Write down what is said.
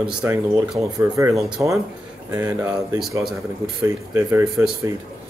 Staying in the water column for a very long time, and these guys are having a good feed, their very first feed.